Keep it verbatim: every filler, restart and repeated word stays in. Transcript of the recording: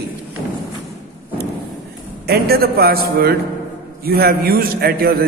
Enter the password you have used at your